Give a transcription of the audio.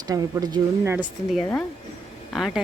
ఇప్పుడు జూన్ నడుస్తుంది కదా, ఆ.